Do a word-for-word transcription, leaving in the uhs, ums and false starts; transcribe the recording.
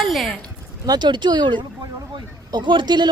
അല്ലേ? എന്നാ ചൊടിച്ചു പോയോള്. ഒക്കെ കൊടുത്തില്ലല്ലോ.